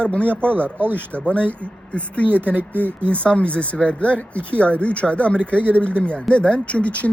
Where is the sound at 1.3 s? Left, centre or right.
Left.